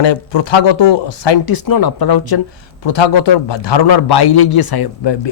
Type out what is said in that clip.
মানে প্রথাগত সায়েন্টিস্ট নন, আপনারা হচ্ছেন প্রথাগত ধারণার বাইরে গিয়ে।